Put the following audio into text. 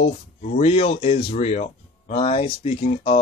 Real Israel, right? Speaking